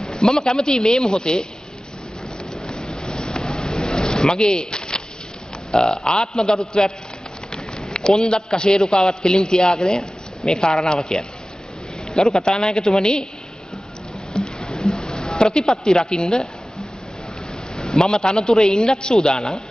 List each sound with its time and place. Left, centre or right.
0.0 s a man's voice: centre
2.6 s a sound: centre
5.7 s burping: centre
6.1 s a man's voice: centre
14.3 s a sound: centre
15.9 s a man's voice: centre
17.7 s a man's voice: centre